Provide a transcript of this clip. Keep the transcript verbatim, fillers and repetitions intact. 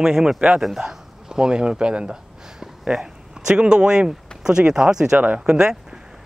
몸에 힘을 빼야 된다. 몸에 힘을 빼야 된다. 예. 지금도 몸에 힘 솔직히 다 할 수 있잖아요. 근데